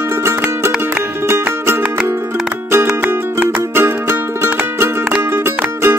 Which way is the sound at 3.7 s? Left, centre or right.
Right.